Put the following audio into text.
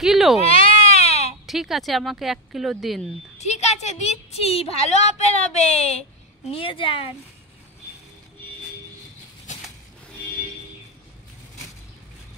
Kilo? হ্যাঁ। ঠিক আছে, আমাকে 1 কিলো দিন। ঠিক আছে দিচ্ছি, ভালো আপেল হবে, নিয়ে যান।